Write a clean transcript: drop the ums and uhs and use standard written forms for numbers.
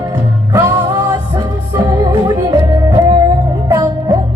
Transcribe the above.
가슴 소리는 콩닥.